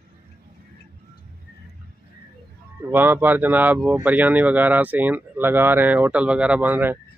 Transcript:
वहाँ पर जनाब वो बिरयानी वगैरह सीन लगा रहे हैं, होटल वगैरह बन रहे हैं।